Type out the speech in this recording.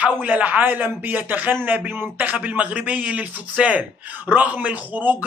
حول العالم بيتغنى بالمنتخب المغربي للفوتسال رغم الخروج.